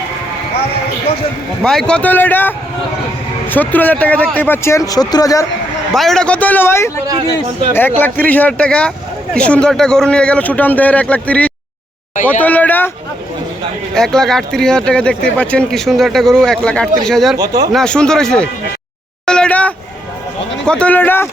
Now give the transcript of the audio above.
ভাই কত হলো এটা? 70,000 টাকা দেখতেই পাচ্ছেন, 70,000। ভাই ওটা কত হলো ভাই? 1,30,000 টাকা। কি সুন্দর একটা গরু নিয়ে গেল সুঠাম দেহের, 1,30,000। কত হলো এটা? 1,38,000 টাকা দেখতেই পাচ্ছেন, কি সুন্দর একটা গরু, 1,38,000। না সুন্দর হয়েছে। কত হলো এটা? কত হলো এটা?